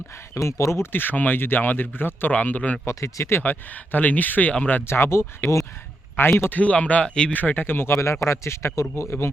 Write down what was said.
এবং পরবর্তী সময় যদি আমাদের বৃহত্তর আন্দোলনের পথে যেতে হয় তাহলে নিশ্চয়ই আমরা যাব এবং আইনি পথেও আমরা এই বিষয়টাকে মোকাবেলা করার চেষ্টা করব এবং।